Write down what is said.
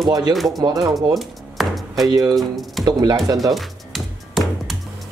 របស់យើងបុកម៉ត់ហើយបងប្អូនហើយយើងទុកមួយឡែកសិនទៅ។